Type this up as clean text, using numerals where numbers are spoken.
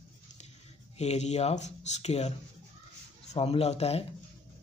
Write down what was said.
Area of square formula होता है।